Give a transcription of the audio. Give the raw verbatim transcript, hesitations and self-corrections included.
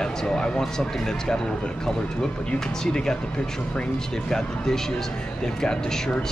So I want something that's got a little bit of color to it, but you can see they got the picture frames, they've got the dishes, they've got the shirts.